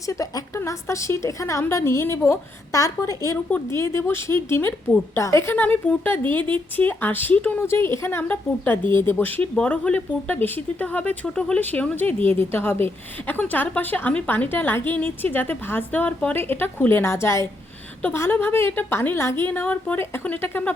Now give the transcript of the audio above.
তো একটা নাস্তার শিট এখানে আমরা নিয়ে নেব, তারপরে এর উপর দিয়ে দেব সেই ডিমের পুরটা। এখানে আমি পুরটা দিয়ে দিচ্ছি, আর শিট অনুযায়ী এখানে আমরা পুরটা দিয়ে দেব। শিট বড় হলে পুরটা বেশি দিতে হবে, ছোট হলে সে অনুযায়ী দিয়ে দিতে হবে। এখন চারপাশে আমি পানিটা লাগিয়ে নিচ্ছি যাতে ভাজ দেওয়ার পরে এটা খুলে না যায়। তো ভালোভাবে এটা পানি লাগিয়ে নেওয়ার পরে এখন এটাকে আমরা